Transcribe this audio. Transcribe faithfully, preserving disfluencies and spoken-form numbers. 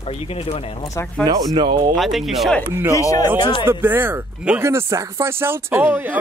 Are you gonna do an animal sacrifice? No, no. I think you no, should. No. He should. Elton's the bear. No. We're gonna sacrifice Elton. Oh, yeah.